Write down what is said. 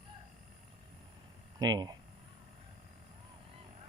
นี่